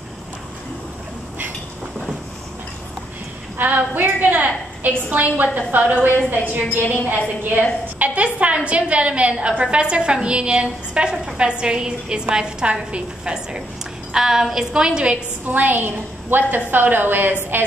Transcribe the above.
We're going to explain what the photo is that you're getting as a gift. At this time, Jim Venneman, a professor from Union, special professor, he is my photography professor, is going to explain what the photo is.